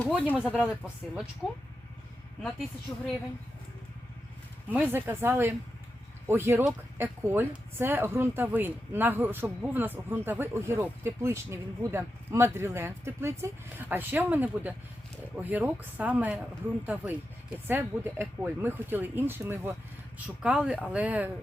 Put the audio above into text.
Сьогодні ми забрали посилочку на 1000 гривень. Ми заказали огірок Еколь, це ґрунтовий, щоб був у нас ґрунтовий огірок. Тепличний він буде мадрилен в теплиці, а ще в мене буде огірок саме ґрунтовий. І це буде Еколь. Ми хотіли інший, ми його шукали, але